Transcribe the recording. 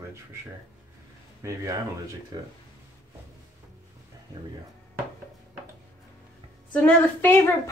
For sure. Maybe I'm allergic to it. Here we go. So now the favorite